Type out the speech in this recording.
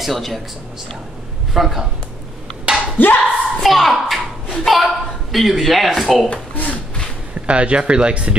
Seal Jackson was out. Front cut. Yes! Fuck! Fuck me, the asshole. Jeffrey likes to do.